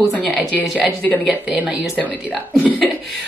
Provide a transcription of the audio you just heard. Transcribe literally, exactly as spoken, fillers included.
On your edges, your edges are gonna get thin, like you just don't wanna do that.